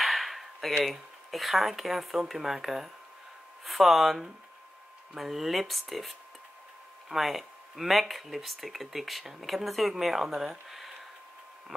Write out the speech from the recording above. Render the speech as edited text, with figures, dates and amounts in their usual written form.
Oké, ik ga een keer een filmpje maken van mijn lipstift. Mijn MAC lipstick addiction. Ik heb natuurlijk meer andere.